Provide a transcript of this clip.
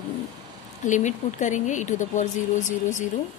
Limit put करेंगे e to the power 0 0 0।